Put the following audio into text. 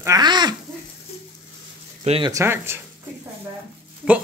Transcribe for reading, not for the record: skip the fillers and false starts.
Ah! Being attacked. Put your phone down. Put